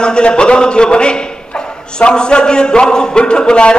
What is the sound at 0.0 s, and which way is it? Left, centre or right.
A man's voice, left.